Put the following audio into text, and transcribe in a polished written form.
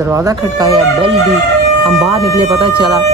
दरवाज़ा खटकाया, बेल दी, हम बाहर निकले, पता चला।